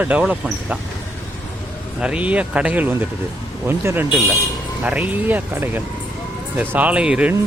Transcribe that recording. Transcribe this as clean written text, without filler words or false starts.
Development தான். நிறைய கடைகள் வந்துட்டுது, கொஞ்சம் ரெண்டு இல்லை, நிறைய கடைகள். இந்த சாலை ரெண்டு.